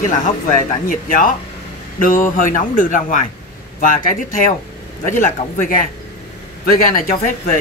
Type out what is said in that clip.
Chính là hốc về tản nhiệt gió, đưa hơi nóng đưa ra ngoài. Và cái tiếp theo đó chính là cổng Vega. Vega này cho phép về.